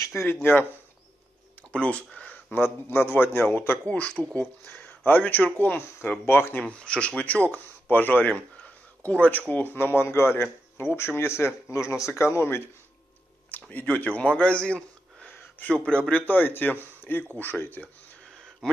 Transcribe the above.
4 дня, плюс на 2 дня вот такую штуку. А вечерком бахнем шашлычок, пожарим курочку на мангале. В общем, если нужно сэкономить, идете в магазин, все приобретаете и кушаете.